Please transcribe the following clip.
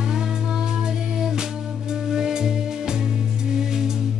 I did love her and true.